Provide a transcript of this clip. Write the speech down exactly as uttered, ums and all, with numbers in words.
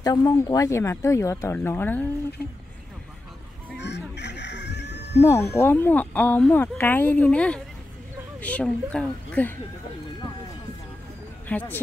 Tao mong quá gì mà tôi vô tao nó đó. Mong quá mua o mua cái đi nữa. Sông cao cơ. Hả.